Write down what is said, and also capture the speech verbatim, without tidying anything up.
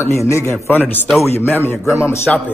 Me a nigga in front of the store, your mammy and grandmama shopping.